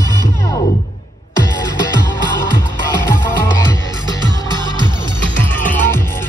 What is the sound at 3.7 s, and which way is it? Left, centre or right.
Music, centre.